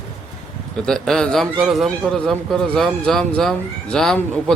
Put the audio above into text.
হ্যাঁ, জাম করো, জাম করো, জাম করো, জাম জাম জাম জাম উপর।